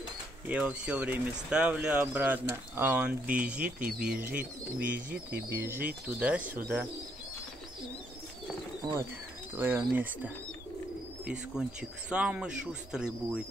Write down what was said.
Я его все время ставлю обратно, а он бежит и бежит, бежит и бежит туда-сюда. Вот твое место. Пискунчик самый шустрый будет.